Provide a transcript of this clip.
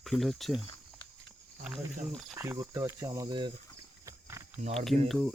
Feel হচ্ছে? আমরা কিছু ফিল করতে পারছি আমাদের নার্ভে। কিন্তু।